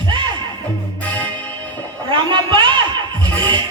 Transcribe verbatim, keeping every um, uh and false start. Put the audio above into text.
Ramappa.